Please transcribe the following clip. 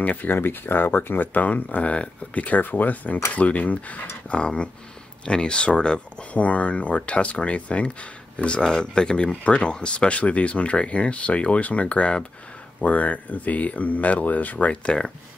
If you're going to be working with bone, be careful with, including any sort of horn or tusk or anything, is they can be brittle, especially these ones right here. So you always want to grab where the metal is right there.